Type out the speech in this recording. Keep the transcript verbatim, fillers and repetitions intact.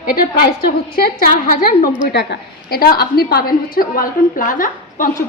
এটার প্রাইসটা হচ্ছে চার হাজার নব্বই টাকা। এটা আপনি পাবেন হচ্ছে ওয়ালটন প্লাজা পঞ্চবটি।